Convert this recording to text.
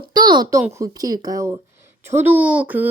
어떤 구피일까요? 저도.